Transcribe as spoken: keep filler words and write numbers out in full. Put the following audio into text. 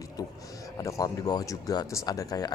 Gitu. Ada kolam di bawah juga, terus ada kayak.